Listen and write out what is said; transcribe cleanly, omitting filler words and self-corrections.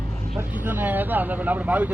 2500 ને હતા એટલે આપણે 22.